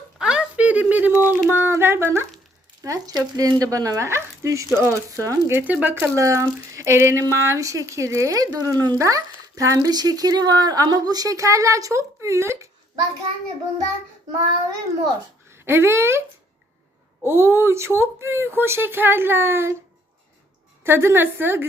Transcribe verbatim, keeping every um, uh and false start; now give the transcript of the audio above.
Aferin benim oğluma. Ver bana. Ver çöplerini de bana ver. Ah, düştü olsun. Getir bakalım. Eren'in mavi şekeri, Duru'nun da pembe şekeri var. Ama bu şekerler çok büyük. Bak anne, bundan mavi mor. Evet. Oo, çok büyük o şekerler. Tadı nasıl?